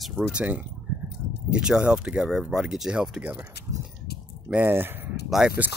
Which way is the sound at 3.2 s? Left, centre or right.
Right.